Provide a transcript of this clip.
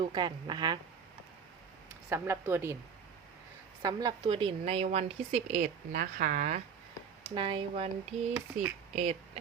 ดูกันนะคะ สำหรับตัวเด่นในวันที่ 11 นะคะ ในวันที่ 11